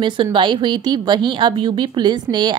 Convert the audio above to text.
में सुनवाई हुई थी। वहीं अब यूपी पुलिस ने